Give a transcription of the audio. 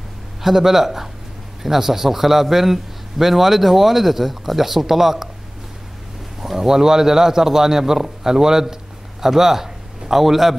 هذا بلاء. في ناس يحصل خلاف بين والده ووالدته، قد يحصل طلاق، والوالدة لا ترضى أن يبر الولد أباه أو الأب.